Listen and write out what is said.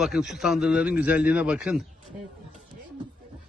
Bakın şu tandırların güzelliğine bakın.